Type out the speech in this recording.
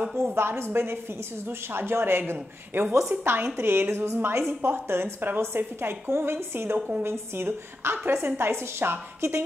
Por vários benefícios do chá de orégano. Eu vou citar entre eles os mais importantes para você ficar aí convencida ou convencido a acrescentar esse chá, que tem